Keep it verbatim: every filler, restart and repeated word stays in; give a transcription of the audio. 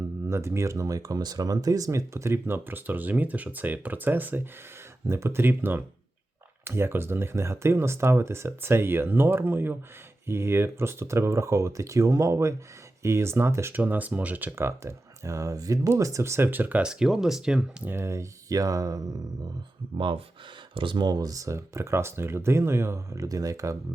надмірному якомусь романтизмі. Потрібно просто розуміти, що це є процеси, не потрібно якось до них негативно ставитися, це є нормою, і просто треба враховувати ті умови і знати, що нас може чекати. Відбулося це все в Черкаській області. Я мав розмову з прекрасною людиною, людина, яка